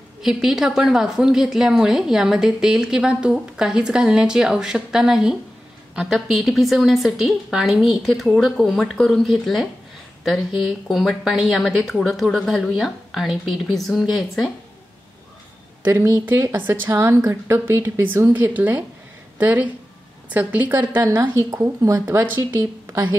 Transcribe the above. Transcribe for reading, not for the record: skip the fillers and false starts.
हे पीठ आपण वाफवून घेतल्यामुळे यामध्ये तेल किंवा तूप काहीच घालण्याची आवश्यकता नाही. आता पीठ भिजवण्यासाठी पाणी मी इथे थोडं कोमट करून घेतलंय, तर हे कोमट पाणी यामध्ये थोडं थोडं घालूया आणि पीठ भिजवून घ्यायचंय. तर मी इथे असं छान घट्ट पीठ भिजवून घेतलंय. तर चकली करताना ही खूप महत्त्वाची टीप आहे.